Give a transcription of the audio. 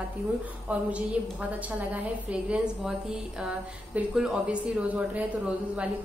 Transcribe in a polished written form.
हूँ और मुझे ये बहुत अच्छा लगा है। फ्रेग्रेंस बहुत ही बिल्कुल obviously rose water है तो रोजेज वाली।